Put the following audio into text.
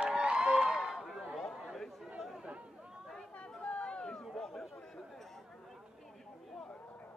He gonna walk the bases? He's gonna walk this one in the next one. What?